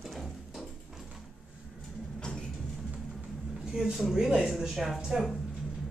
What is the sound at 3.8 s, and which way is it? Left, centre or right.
Speech, centre.